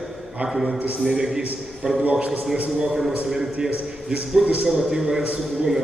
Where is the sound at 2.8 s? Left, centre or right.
Centre.